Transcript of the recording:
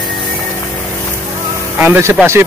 Antisipasi.